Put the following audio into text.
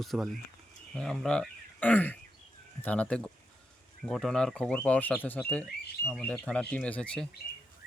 বুঝতে পারলেন? হ্যাঁ, আমরা থানাতে ঘটনার খবর পাওয়ার সাথে সাথে আমাদের থানার টিম এসেছে।